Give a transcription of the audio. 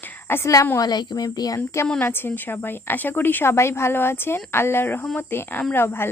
আসসালামু আলাইকুম এভরিওয়ান, কেমন আছেন সবাই? আশা করি সবাই ভালো আছেন। আল্লাহর রহমতে আমরাও ভালো।